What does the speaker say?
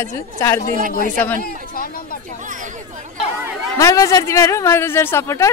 आज 4 दिन भोलिसम्म। मालबजार तिमीहरू मालबजार सपोर्टर।